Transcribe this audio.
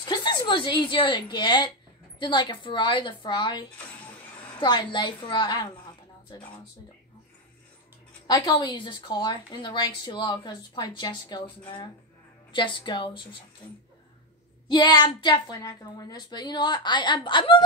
Because this was easier to get than like a Ferrari, the Ferrari, LaFerrari. I don't know how to pronounce it, honestly. Don't know. I can only use this car, and the rank's too low because it's probably Just Goes in there. Just Goes or something. Yeah, I'm definitely not gonna win this, but you know what? I'm